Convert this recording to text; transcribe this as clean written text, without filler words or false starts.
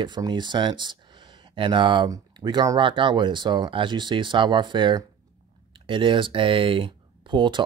From these scents, and we're gonna rock out with it. So as you see, Savoir Faire, it is a pull to